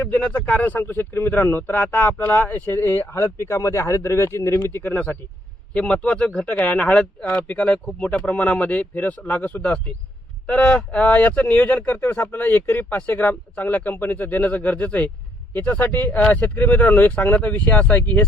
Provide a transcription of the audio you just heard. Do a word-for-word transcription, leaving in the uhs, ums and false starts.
देण्याचं कारण सांगतो शेतकरी मित्रांनो. तर आता आपल्याला शे हळद पिकामध्ये हरितद्रव्याची निर्मिती करण्यासाठी हे महत्त्वाचं घटक आहे आणि हळद अ, पिकाला खूप मोठ्या प्रमाणामध्ये फेरस लागतसुद्धा असते. तर अ, याचं नियोजन करते वेळेस आपल्याला एकरी पाचशे ग्राम चांगल्या कंपनीचं देण्याचं गरजेचं आहे. याच्यासाठी अ, शेतकरी मित्रांनो, एक सांगण्याचा विषय असा आहे की हे.